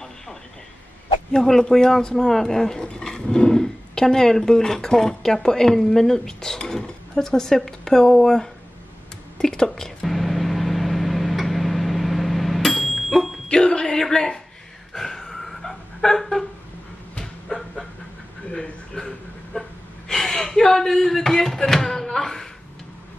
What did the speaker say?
Jag håller på att göra en sån här kanelbullekaka på en minut. Ett recept på TikTok. Oh, gud vad rädd jag blev! Jag hade huvudet jättenära.